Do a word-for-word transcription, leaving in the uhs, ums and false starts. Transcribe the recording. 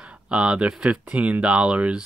Uh, they're fifteen dollars.